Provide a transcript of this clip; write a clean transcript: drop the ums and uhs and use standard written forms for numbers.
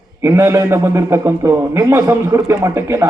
ಹಿನ್ನೆಲೆಯಿಂದ ಬಂದಿರತಕ್ಕಂಥ ನಿಮ್ಮ ಸಂಸ್ಕೃತಿಯ ಮಟ್ಟಕ್ಕೆ.